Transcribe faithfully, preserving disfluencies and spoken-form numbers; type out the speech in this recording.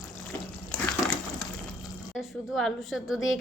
শুধু আলু সেদ্ধ দিয়ে।